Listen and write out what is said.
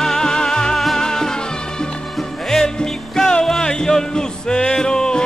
En mi caballo lucero.